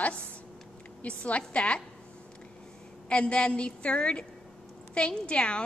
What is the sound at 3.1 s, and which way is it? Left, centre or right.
A woman's voice, left.